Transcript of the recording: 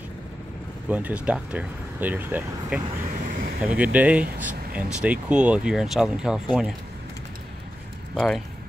Going to his doctor later today. Okay. Have a good day and stay cool if you're in Southern California. Bye.